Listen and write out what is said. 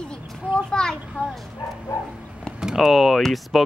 4, 5, home. Oh, you spoke.